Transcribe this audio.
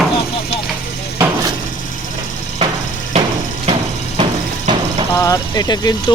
আর এটা কিন্তু